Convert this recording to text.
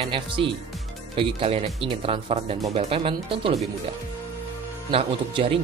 NFC. Bagi kalian yang ingin transfer dan mobile payment tentu lebih mudah. Nah, untuk jaringan